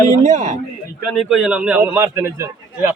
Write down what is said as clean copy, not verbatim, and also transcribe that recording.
কেন কইেন আপনি মারতেন।